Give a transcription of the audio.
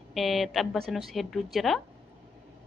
Xabbasanus hedduu jira.